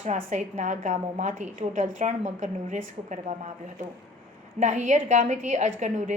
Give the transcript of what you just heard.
સહિતના ગામોમાંથી ટોટલ ત્રણ મગરનું રેસ્ક્યુ કરવામાં આવ્યું હતું. નાહિયર ગામેથી અજગરનું.